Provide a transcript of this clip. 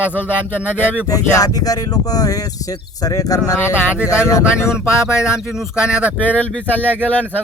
असेल तर आमच्या नद्या बी त्याचे फुटल्या. अधिकारी लोक हे शेत सर्वे करणारे आता अधिकारी लोकांनी येऊन पाहा पाहिजे आमची नुकसान आहे. आता पेरेल बी चालल्या गेलं आणि.